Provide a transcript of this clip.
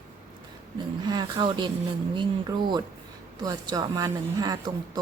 15เข้าเด่น1วิ่งรูด ตัวเจาะมา15ต